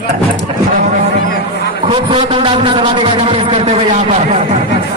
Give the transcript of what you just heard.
खूबसूरत अंदाज में सलामी का पेश करते हुए यहाँ पर।